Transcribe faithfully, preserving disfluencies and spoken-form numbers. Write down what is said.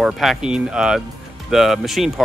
Packing uh, the machine parts.